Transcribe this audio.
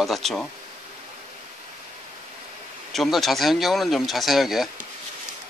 와닿죠. 좀 더 자세한 경우는 좀 자세하게.